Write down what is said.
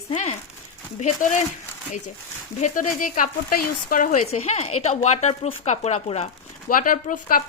হ্যাঁ, ভেতরে এই যে ভেতরে যে কাপড়টা ইউজ করা হয়েছে, হ্যাঁ, এটা ওয়াটারপ্রুফ কাপড় আপুরা, ওয়াটারপ্রুফ কাপড়।